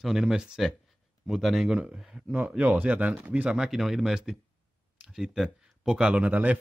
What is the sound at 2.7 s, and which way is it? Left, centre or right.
Speech, right.